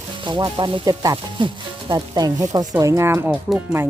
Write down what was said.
เพราะว่าป้านุชจะตัดแต่งให้เขาสวยงามออกลูกใหม่